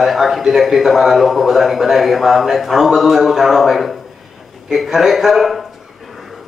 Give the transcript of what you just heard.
આખી ડિરેક્ટરી તમારા લોકો બધાની બનાવી, એમાં અમને ઘણું બધું એવું જાણવા મળ્યું કે ખરેખર.